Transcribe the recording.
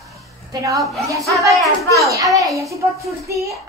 Però ja s'hi pot A veure, Pau. sortir, A veure, ja s'hi pot sortir.